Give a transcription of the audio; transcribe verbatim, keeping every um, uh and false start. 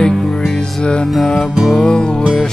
Reasonable.